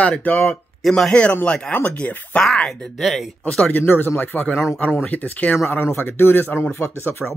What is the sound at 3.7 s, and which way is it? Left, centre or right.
Speech, left.